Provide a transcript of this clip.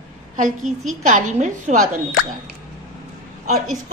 हल्की सी काली मिर्च स्वाद अनुसार। और इसको